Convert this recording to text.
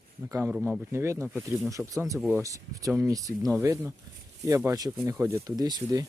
На камеру, мабуть, не видно, потрібно, щоб сонце було, ось в цьому місці дно видно. І я бачу, як вони ходять туди-сюди.